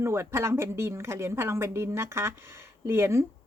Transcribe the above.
นวดพลังแผ่นดินค่ะเหรียญพลังแผ่นดินนะคะ เหรียญ